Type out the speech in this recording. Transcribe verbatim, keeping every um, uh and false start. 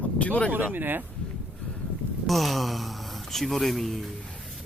쥐노래미다. 노래미네. 와, 쥐노래미.